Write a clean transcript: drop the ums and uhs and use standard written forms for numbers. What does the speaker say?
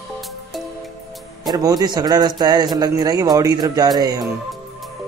यार बहुत ही सगड़ा रास्ता है, ऐसा लग नहीं रहा कि बावड़ी की तरफ जा रहे हैं हम।